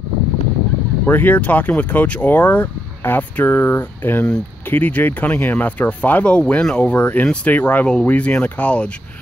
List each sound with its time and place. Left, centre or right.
1.0 s speech: left